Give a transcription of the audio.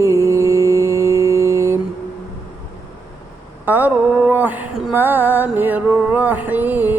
الرحمن الرحيم.